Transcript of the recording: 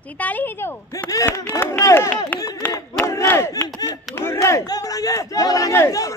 ତାଳି ହେଇଯାଉ। Hurray! Hurray! Hurray! ଜୟ ବଲାଙ୍ଗୀର!